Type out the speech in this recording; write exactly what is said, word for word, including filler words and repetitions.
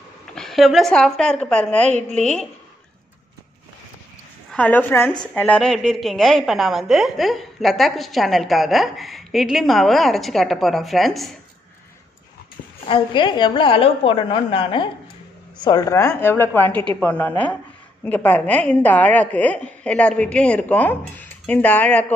எவ்வளோ சாஃப்டாக இருக்குது பாருங்கள் இட்லி. ஹலோ ஃப்ரெண்ட்ஸ், எல்லோரும் எப்படி இருக்கீங்க? இப்போ நான் வந்து லதா கிருஷ் சேனலுக்காக இட்லி மாவு அரைச்சி காட்ட போகிறேன் ஃப்ரெண்ட்ஸ். அதுக்கு எவ்வளோ அளவு போடணும்னு நான் சொல்கிறேன், எவ்வளோ குவான்டிட்டி போடணுன்னு. இங்கே பாருங்கள், இந்த ஆழாக்கு எல்லார் வீட்லேயும் இருக்கும். இந்த ஆழாக்கு.